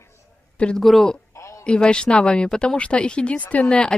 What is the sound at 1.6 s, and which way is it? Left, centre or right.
Speech, centre.